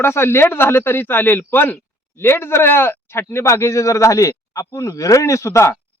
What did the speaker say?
थोडासा लेट झालं तरी चालेल, पण लेट जर छाटणी बागेचे जर झाली, आपण विरळणी सुद्धा.